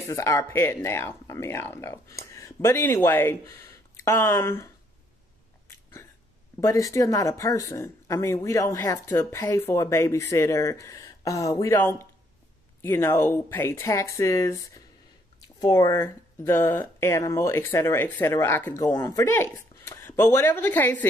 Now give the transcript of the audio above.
It's our pet now. I mean, I don't know. But anyway, but it's still not a person. I mean, we don't have to pay for a babysitter. We don't, you know, pay taxes for the animal, et cetera, et cetera. I could go on for days. But whatever the case